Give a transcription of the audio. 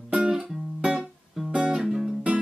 (no speech)